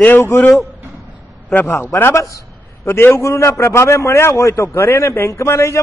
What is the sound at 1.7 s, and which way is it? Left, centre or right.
A man's voice, left.